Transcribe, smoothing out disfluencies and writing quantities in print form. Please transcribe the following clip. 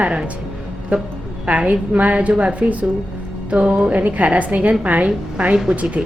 કારણ છે કે પાણીમાં જો બાફીશું તો એની ખારાશ નહીં જાય ને પાણી પાણી પોચી થઈ.